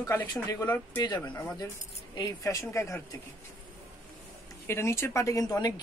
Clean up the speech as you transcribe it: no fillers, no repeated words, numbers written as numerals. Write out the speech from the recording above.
Collection regular পেয়ে যাবেন আমাদের এই ফ্যাশন কা ঘর থেকে। এটা নিচের পাটে কিন্তু অনেক।